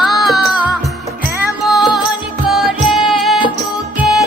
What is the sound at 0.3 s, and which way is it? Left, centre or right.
Music, centre.